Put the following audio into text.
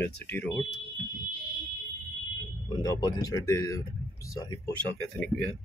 University Road. On the opposite side there is Shahi Poshak ethnic wear.